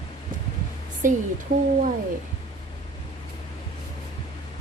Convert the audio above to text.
สี่ถ้วย